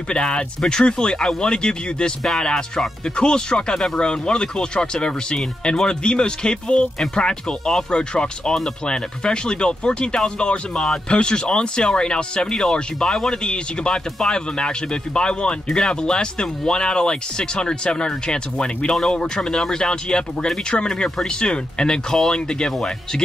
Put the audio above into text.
Ads. But truthfully, I want to give you this badass truck, the coolest truck I've ever owned, one of the coolest trucks I've ever seen, and one of the most capable and practical off-road trucks on the planet. Professionally built, $14,000 in mod. Posters on sale right now, $70. You buy one of these, you can buy up to 5 of them actually, but if you buy one, you're gonna have less than 1 out of like 600, 700 chance of winning. We don't know what we're trimming the numbers down to yet, but we're gonna be trimming them here pretty soon and then calling the giveaway. So